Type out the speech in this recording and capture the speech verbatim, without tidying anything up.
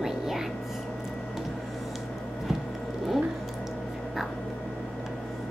Yes.